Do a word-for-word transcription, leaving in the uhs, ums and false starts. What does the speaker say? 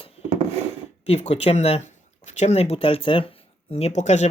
Piwko ciemne, w ciemnej butelce. Nie pokażę.